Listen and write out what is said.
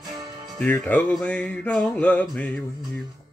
You told me you don't love me when you